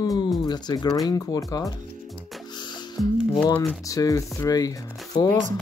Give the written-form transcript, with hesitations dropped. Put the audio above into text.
That's a green code card. 1, 2, 3, 4.